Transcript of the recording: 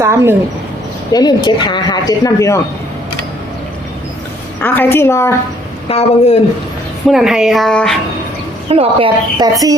31 อย่าลืม 75 57 นำพี่น้อง เอา ใครที่รอลาวบังเอิญ มื้อนั้นให้ มันออก 884